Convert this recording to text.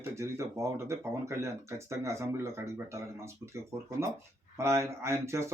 జరిగితే బాగుంటుంది. పవన్ కళ్యాణ్ ఖచ్చితంగా అసెంబ్లీలోకి అడుగు పెట్టాలని మనస్ఫూర్తిగా కోరుకుందాం. మరి ఆయన చేస్తున్న.